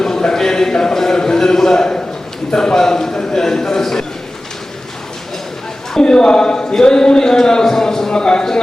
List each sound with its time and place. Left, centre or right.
0.0 s a sound: centre
2.5 s a man's voice: centre
6.0 s a man's voice: centre